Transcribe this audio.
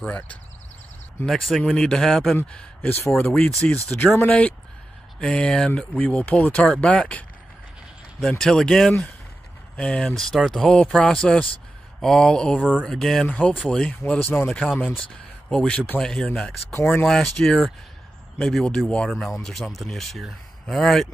Correct. Next thing we need to happen is for the weed seeds to germinate, and we will pull the tarp back, then till again, and start the whole process all over again. Hopefully, let us know in the comments what we should plant here next. Corn last year, maybe we'll do watermelons or something this year. All right.